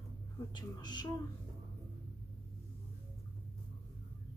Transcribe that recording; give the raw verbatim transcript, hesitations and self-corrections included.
Facem așa.